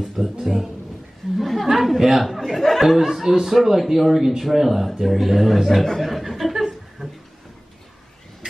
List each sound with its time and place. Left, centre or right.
0.0 s speech: centre
0.4 s speech: centre
1.3 s a woman's voice: centre
1.7 s speech: centre
2.2 s speech: centre
3.0 s speech: centre
5.9 s a sound: centre
7.0 s a sound: right